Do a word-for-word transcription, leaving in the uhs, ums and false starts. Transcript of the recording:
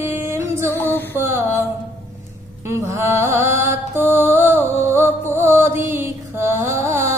জোপা ভাত পৰীক্ষা।